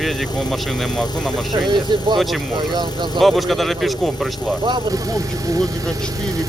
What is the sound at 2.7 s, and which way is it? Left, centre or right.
Speech, right.